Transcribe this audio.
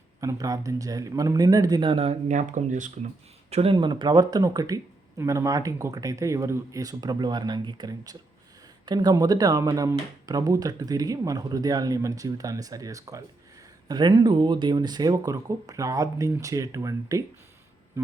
మనం ప్రార్థన చేయాలి. మనం నిన్నటి దినాన జ్ఞాపకం చేసుకున్నాం. చూడండి, మన ప్రవర్తన ఒకటి, మన మాట ఇంకొకటి అయితే ఎవరు యేసుప్రభుల వారిని అంగీకరించరు. కనుక మొదట మనం ప్రభు తట్టు తిరిగి మన హృదయాల్ని, మన జీవితాన్ని సరి చేసుకోవాలి. రెండు, దేవుని సేవ కొరకు ప్రార్థించేటువంటి.